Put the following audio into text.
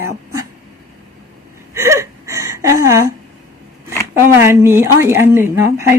นะคะ ประมาณนี้อ้ออีกอันหนึ่งเนาะไพ่